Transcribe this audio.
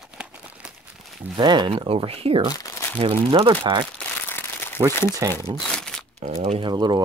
Then over here, we have another pack which contains, we have a little